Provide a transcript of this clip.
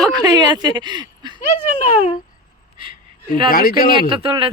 হয়ে গেছে। রাজীবকে নিয়ে একটা তোল।